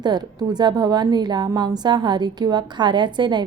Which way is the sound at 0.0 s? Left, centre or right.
Centre.